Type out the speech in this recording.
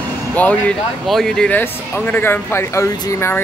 While you do this, I'm gonna go and play the OG Mario.